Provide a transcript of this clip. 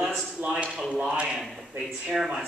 Lest like a lion they tear my